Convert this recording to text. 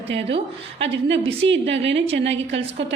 ಅದು. ಅದರಿಂದ ಬಿಸಿ ಇದ್ದಾಗಲೇ ಚೆನ್ನಾಗಿ ಕಲಿಸ್ಕೊತಾ.